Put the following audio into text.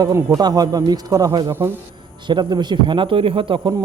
যখন গোটা হয় বা মিক্সড করা হয়, যখন সেটাতে বেশি ফেনা তৈরি হয়, তখন।